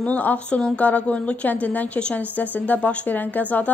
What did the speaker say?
Ağsunun Qaraqoyunlu kəndindən keçən hissəsində baş verən qəzada.